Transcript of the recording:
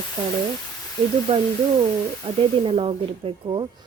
ಇದು ಬಂದು ಅದೇ ದಿನ ಲಾಗ್ ಇರಬೇಕು.